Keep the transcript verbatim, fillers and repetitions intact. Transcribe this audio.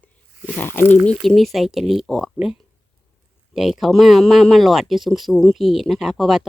นะคะ อันนี้มีกินมีใส่จะลีออกเด้อ ใจเขามามามาหลอดอยู่สูงๆพี่นะคะ เพราะว่า